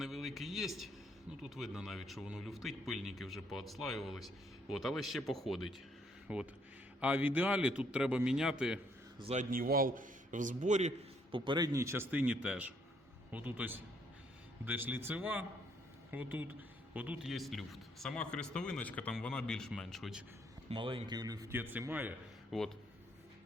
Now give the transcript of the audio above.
Невеликий є. Ну, тут видно навіть, що воно люфтить, пильники вже поотслаювались. От, але ще походить. От. А в ідеалі тут треба міняти задній вал в зборі, по передній частині теж. Отут ось де шліцева, отут є люфт. Сама хрестовиночка там вона більш-менш, хоч маленький люфтець і має. От.